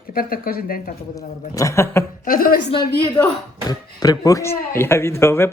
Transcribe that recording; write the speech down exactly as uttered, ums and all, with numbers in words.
Тепер так кожен день тато буде нам робити. Тато лиш на відео. Припухся. Я відео.